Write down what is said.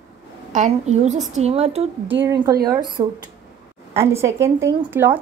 And use a steamer to de-wrinkle your suit. And the second thing, cloth.